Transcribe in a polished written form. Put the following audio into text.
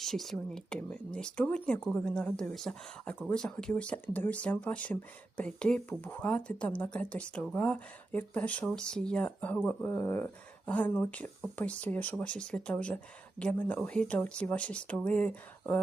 Численні тими не з того дня, коли ви народилися, а коли захотілося друзям вашим прийти, побухати там, накрити стола, як перша Осія Гануть описує, що ваші свята вже для мене огида, оці ваші столи.